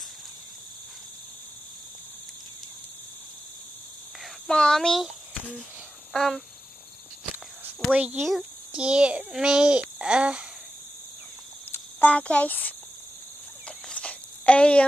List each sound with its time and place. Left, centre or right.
4.5 s speech: centre
6.1 s cricket: centre
7.9 s a child's voice: right
8.2 s speech: centre
8.7 s a child's voice: centre
12.0 s speech: left
13.7 s cricket: left